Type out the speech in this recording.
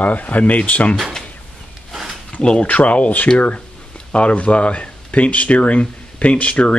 I made some little trowels here out of paint stirring.